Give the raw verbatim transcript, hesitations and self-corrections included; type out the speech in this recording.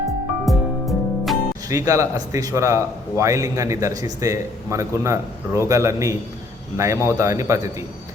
శ్రీకాళహస్తీశ్వర వాయులింగాన్ని దర్శిస్తే మనకున్న రోగాలన్నీ నయమవుతాయని ప్రతీతి.